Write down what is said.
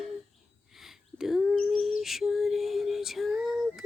তুমি সুরের ঝঙ্কার।